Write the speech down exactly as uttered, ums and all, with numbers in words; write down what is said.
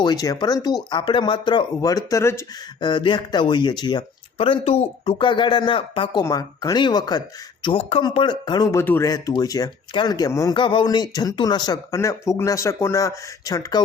હોય છે, પરંતુ આપણે માત્ર વળતર જ દેખતા હોઈએ છીએ. પરંતુ ટૂંકા ગાળાના પાકોમાં ઘણી વખત જોખમ પણ ઘણું બધું રહેતું હોય છે, કારણ કે મોંઘા ભાવની જંતુનાશક અને ફૂગનાશકોના છંટકાવ.